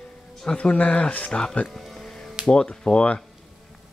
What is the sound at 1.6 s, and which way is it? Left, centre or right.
Music, centre.